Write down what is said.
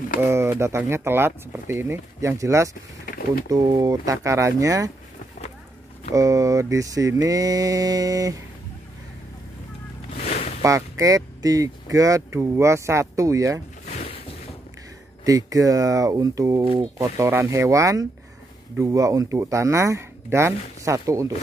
datangnya telat seperti ini. Yang jelas untuk takarannya di sini paket 321 ya. 3 untuk kotoran hewan, 2 untuk tanah, dan 1 untuk